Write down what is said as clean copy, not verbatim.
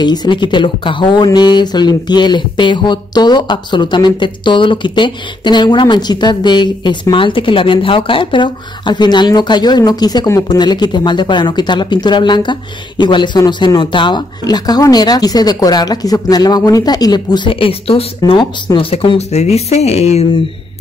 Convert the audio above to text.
Hice. Le quité los cajones, lo limpié el espejo, todo, absolutamente todo lo quité. Tenía alguna manchita de esmalte que le habían dejado caer, pero al final no cayó y no quise como ponerle quita esmalte para no quitar la pintura blanca. Igual eso no se notaba. Las cajoneras quise decorarlas, quise ponerla más bonita y le puse estos knobs, no sé cómo se dice.